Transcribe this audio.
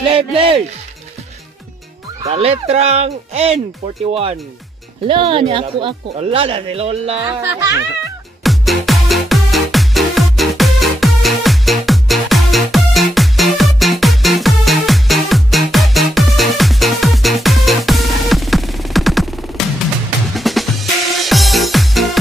Play, play! Sa letrang N, 41. Hala, ni ako. Wala na si Lola.